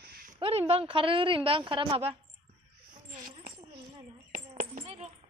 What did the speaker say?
ओरैनोबा ओंखारो, ओरैनोबा ओंखारा माबा।